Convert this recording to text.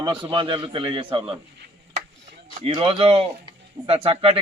నమస్సుమాంజలు తెలియజేస్తా ఉన్నాను. ఈరోజు ఇంత చక్కటి